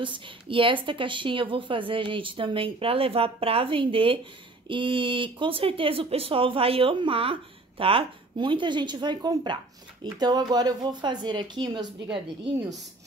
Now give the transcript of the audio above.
E esta caixinha eu vou fazer, gente, também pra levar pra vender. E com certeza o pessoal vai amar, tá? Muita gente vai comprar. Então, agora eu vou fazer aqui meus brigadeirinhos.